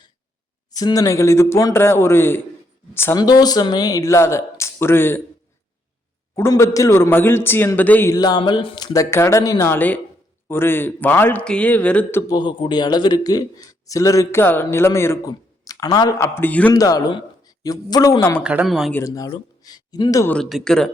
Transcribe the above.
சிந்தனைகள், இது போன்ற ஒரு சந்தோஷமே இல்லாத ஒரு குடும்பத்தில் ஒரு மகிழ்ச்சி என்பதே இல்லாமல் இந்த கடனினாலே ஒரு வாழ்க்கையே வெறுத்து போகக்கூடிய அளவிற்கு சிலருக்கு நிலைமை இருக்கும். ஆனால் அப்படி இருந்தாலும் எவ்வளவு நம்ம கடன் வாங்கியிருந்தாலும் இந்த ஒரு திக்கரை.